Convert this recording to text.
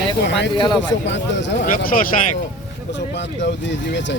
105, 205 10. 160. 205 10 સુધી વેચાય.